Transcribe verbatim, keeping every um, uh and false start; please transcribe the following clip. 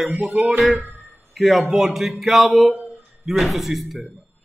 Un motore che avvolge il cavo di questo sistema.